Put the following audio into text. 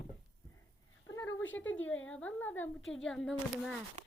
Buna rövaşata diyor ya. Vallahi ben bu çocuğu anlamadım ha.